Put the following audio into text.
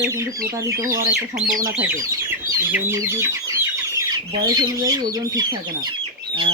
কিন্তু প্রতারিত হওয়ার একটা সম্ভাবনা থাকে যে মুরগির বয়স অনুযায়ী ওজন ঠিক থাকে না।